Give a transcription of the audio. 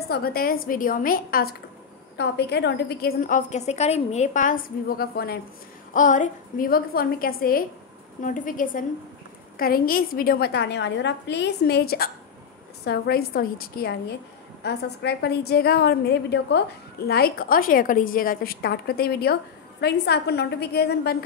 स्वागत है इस वीडियो में। आज का टॉपिक है नोटिफिकेशन ऑफ कैसे करें। मेरे पास वीवो का फ़ोन है और वीवो के फ़ोन में कैसे नोटिफिकेशन करेंगे इस वीडियो में बताने वाली हूँ। और आप प्लीज़ मेरे सरप्राइज तो हिचकी आ रही है, सब्सक्राइब कर लीजिएगा और मेरे वीडियो को लाइक और शेयर कर लीजिएगा। तो स्टार्ट करते हैं वीडियो। फ्रेंड्स, आपको नोटिफिकेशन बंद।